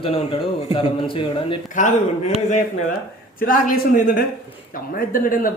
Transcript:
ఉంటాడు, చాలా మంచిగా అని చెప్పి. కాదు, నేను నిజంగా చెప్తున్నా కదా, చిరాకు లేస్తుంది. ఏంటంటే అమ్మాయి ఇద్దరు.